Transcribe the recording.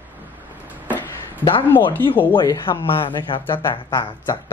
Dark Mode ที่หัวเว่ยทำมานะครับ จะแตกต่างจาก